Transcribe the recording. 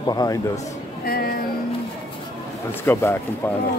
Behind us. Let's go back and find out.